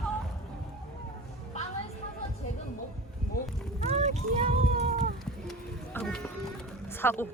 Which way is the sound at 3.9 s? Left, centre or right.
Centre.